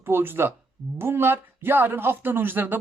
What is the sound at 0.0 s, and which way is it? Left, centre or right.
Speech, right.